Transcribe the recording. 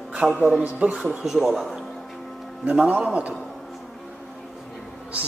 Qalblarimiz bir xil huzur oladi. Nimani alomati bu?